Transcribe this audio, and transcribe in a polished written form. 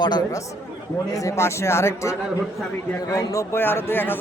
Border cross, এই যে পাশে আরেকটি, এবং 90 আরো 2-1 হাজার।